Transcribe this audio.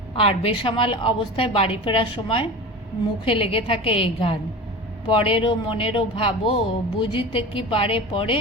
আর বেসামাল অবস্থায় বাড়ি ফেরার সময় মুখে লেগে থাকে এই গান, পরেরও মনেরও ভাবও বুঝিতে কি পারে পরে।